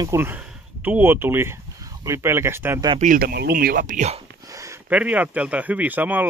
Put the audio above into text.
Kun tuo tuli, oli pelkästään tämä Bilteman lumilapio. Periaatteelta hyvin samalla.